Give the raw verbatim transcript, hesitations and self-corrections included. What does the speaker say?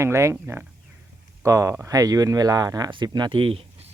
งแล้งนะ ก็ให้ยืนเวลานะสิบนาที